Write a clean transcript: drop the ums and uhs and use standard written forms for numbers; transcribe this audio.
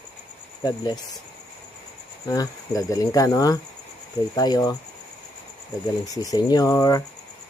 God bless. Ah, gagaling ka, no? Pray tayo. Gagaling si Senyor.